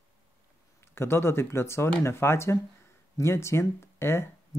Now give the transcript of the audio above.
Këto do t'i plotësoni në faqen 100.